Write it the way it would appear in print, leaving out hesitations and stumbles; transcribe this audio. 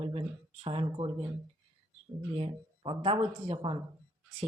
বলবেন শয়ন করবেন। দিয়ে পদ্মাবতী যখন সেই।